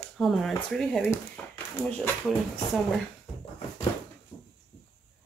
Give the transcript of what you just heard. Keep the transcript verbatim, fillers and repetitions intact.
Oh my God, it's really heavy. Let me just put it somewhere.